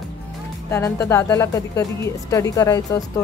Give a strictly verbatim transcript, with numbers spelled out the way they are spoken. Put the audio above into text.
त्यानंतर दादाला कधी कधी स्टडी करायचं असतो.